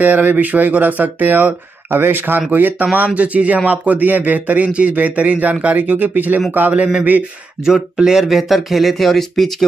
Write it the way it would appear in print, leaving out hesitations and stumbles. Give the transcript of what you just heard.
हैं, रवि बिश्नोई को रख सकते हैं और अवेश खान को। ये तमाम जो चीज़ें हम आपको दी हैं, बेहतरीन चीज़, बेहतरीन जानकारी, क्योंकि पिछले मुकाबले में भी जो प्लेयर बेहतर खेले थे और इस पिच के।